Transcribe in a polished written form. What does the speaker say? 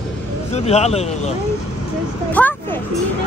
It's gonna be hot later though. Perfect.